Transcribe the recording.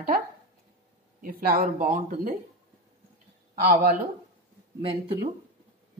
ఈ ఫ్లేవర్ బాగుంటుంది. ఆవాలు, మెంతులు,